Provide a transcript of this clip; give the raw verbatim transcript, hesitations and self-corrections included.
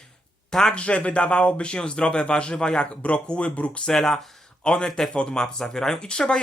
Także wydawałoby się zdrowe warzywa jak brokuły Bruksela, one te FODMAP zawierają i trzeba je